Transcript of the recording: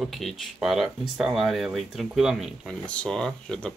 Soquete para instalar ela aí tranquilamente. Olha só, já dá.